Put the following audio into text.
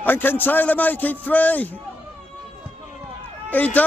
And can Taylor make it three? He does.